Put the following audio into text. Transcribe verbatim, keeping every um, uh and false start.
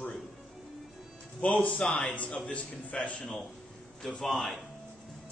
Both sides of this confessional divide.